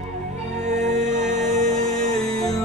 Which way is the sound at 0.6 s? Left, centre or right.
Right.